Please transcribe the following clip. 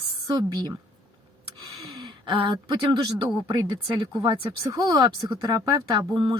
Собі. Потім дуже довго прийдеться лікуватися психолога, психотерапевта або, може.